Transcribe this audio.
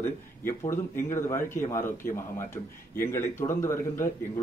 எப்பொழுதும் எங்களது வாழ்க்கையை ஆரோக்கியமாக மாற்றும். எங்களை தொடர்ந்து வருகின்ற எங்களுடைய